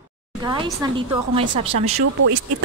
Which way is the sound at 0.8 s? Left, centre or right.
Centre.